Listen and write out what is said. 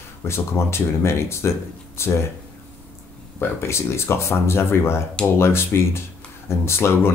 which I'll come on to in a minute, that well, basically it's got fans everywhere, all low speed and slow running.